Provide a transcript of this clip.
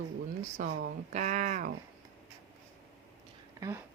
029 เอา